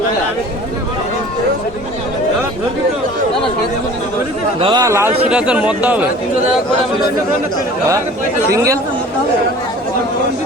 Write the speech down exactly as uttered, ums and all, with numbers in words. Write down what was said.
দাদা, লাল সিরাজের মধ্যে হবে? হ্যাঁ, সিঙ্গেল।